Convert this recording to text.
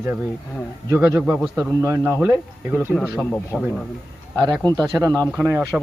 যাবে। হ্যাঁ। যোগাযোগ ব্যবস্থার উন্নয়ন না হলে এগুলো কিন্তু সম্ভব হবে না। আর এখন তাছাড়া নামখানায় আসা।